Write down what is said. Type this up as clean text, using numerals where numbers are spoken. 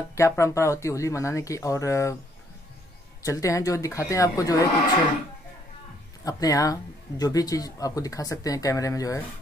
क्या परंपरा होती है होली मनाने की। और चलते हैं जो दिखाते हैं आपको जो है कुछ अपने यहाँ जो भी चीज़ आपको दिखा सकते हैं कैमरे में जो है।